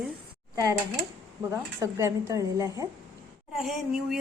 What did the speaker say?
तयार आहे. बघा, सगळ्या मी तळलेल्या आहेत. आहे न्यू.